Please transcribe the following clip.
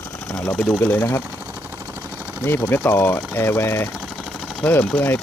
เราไปดูกันเลยนะครับ นี่ผมจะต่อ Airware เพิ่มเพื่อให้